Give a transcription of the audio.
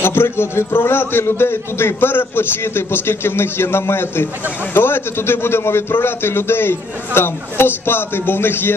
Наприклад, відправляти людей туди перепочити, оскільки в них є намети. Давайте туди будемо відправляти людей там поспати, бо в них є.